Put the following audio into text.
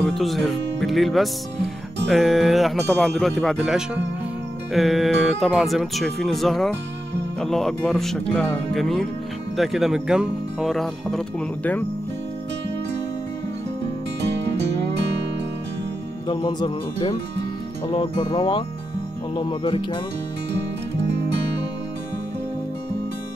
بتزهر بالليل بس. إحنا طبعا دلوقتي بعد العشاء. طبعا زي ما أنتم شايفين الزهرة الله أكبر شكلها جميل. ده كده من الجنب، هوريها لحضراتكم من قدام. ده المنظر من قدام، الله أكبر روعة، اللهم بارك يعني.